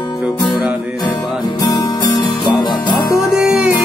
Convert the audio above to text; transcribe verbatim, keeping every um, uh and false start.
কোরআনের বাণী। বাবা কতদিন।